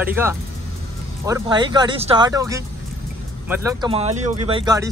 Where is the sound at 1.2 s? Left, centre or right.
Centre.